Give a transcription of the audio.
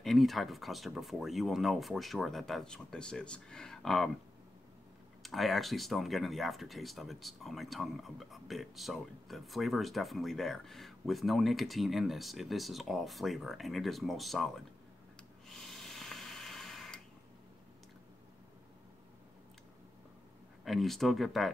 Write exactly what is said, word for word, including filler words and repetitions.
Any type of custard before, you will know for sure that that's what this is. Um, I actually still am getting the aftertaste of it on my tongue a, a bit, so the flavor is definitely there. With no nicotine in this, this is all flavor, and it is most solid. And you still get that.